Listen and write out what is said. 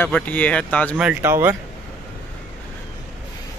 But ये है Taj Mahal tower.